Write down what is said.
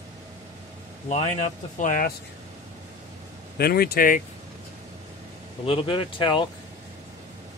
Line up the flask. Then we take a little bit of talc.